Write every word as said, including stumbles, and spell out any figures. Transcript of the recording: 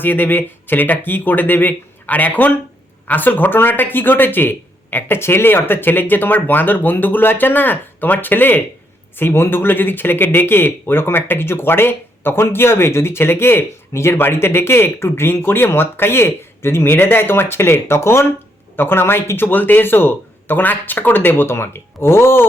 দেবে, ছেলেটা কি করে দেবে। আর এখন আসল ঘটনাটা কি ঘটেছে, একটা ছেলে, অর্থাৎ ছেলের যে তোমার বাঁদর বন্ধুগুলো আছে না তোমার ছেলের, সেই বন্ধুগুলো যদি ছেলেকে ডেকে ওইরকম একটা কিছু করে তখন কি হবে? যদি ছেলেকে নিজের বাড়িতে ডেকে একটু ড্রিঙ্ক করিয়ে মদ খাইয়ে যদি মেরে দেয় তোমার ছেলের, তখন তখন আমায় কিছু বলতে এসো, তখন আচ্ছা করে দেবো তোমাকে। ও।